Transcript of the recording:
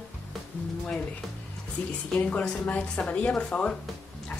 9. Así que si quieren conocer más de esta zapatilla, por favor,